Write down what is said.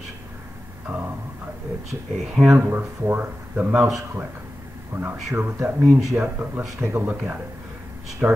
It's a handler for the mouse click. We're not sure what that means yet, but let's take a look at it.